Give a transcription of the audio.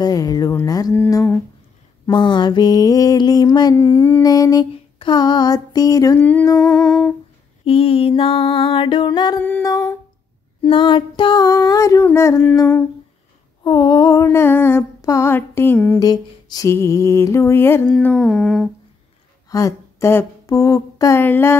മക്കളുണർന്നു മാവേലി മന്നനെ കാത്തിരുന്നു. ഈ നാടുണർന്നു നാട്ടാരുണർന്നു ഓണപ്പാട്ടിന്റെ ശീലുയർന്നു. അത്തപ്പൂക്കള.